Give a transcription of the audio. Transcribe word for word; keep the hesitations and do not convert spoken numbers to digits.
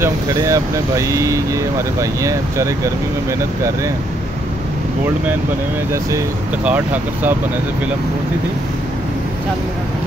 हम खड़े हैं अपने भाई, ये हमारे भाई हैं, बेचारे गर्मी में मेहनत कर रहे हैं, गोल्ड मैन बने हुए हैं, जैसे इफ्तिखार ठाकर साहब बने थे, फिल्म कौन सी थी?